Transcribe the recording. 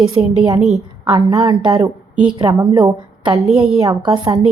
చేసేయండి అని అన్నా అంటారు. ఈ క్రమంలో తల్లి అయ్యే అవకాశాన్ని.